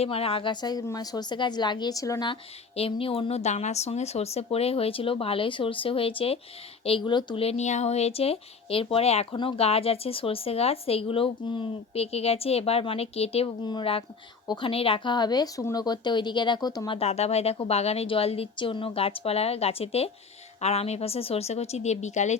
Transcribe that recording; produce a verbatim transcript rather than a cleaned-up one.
মানে আগাছায় মানে সর্ষে গাছ লাগিয়েছিল না, এমনি অন্য দানার সঙ্গে সর্ষে পড়ে হয়েছিল, ভালোই সর্ষে হয়েছে। এইগুলো তুলে নেওয়া হয়েছে। এরপরে এখনও গাছ আছে সর্ষে গাছ, সেইগুলোও পেকে গেছে। এবার মানে কেটে রাখ ওখানেই রাখা হবে শুকনো করতে। ওইদিকে দেখো তোমার দাদাভাই দেখো বাগানে জল দিচ্ছে অন্য গাছপালা গাছেতে, আর আমি এপাশে সর্ষে করছি। দিয়ে বিকালে।